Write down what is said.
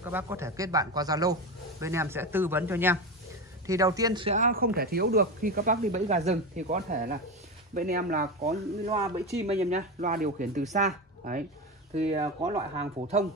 Các bác có thể kết bạn qua Zalo, bên em sẽ tư vấn cho nha. Thì đầu tiên sẽ không thể thiếu được khi các bác đi bẫy gà rừng thì có thể là bên em là có những loa bẫy chim anh em nhé, loa điều khiển từ xa. Đấy. Thì có loại hàng phổ thông.